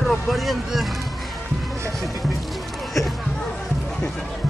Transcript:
Pariente.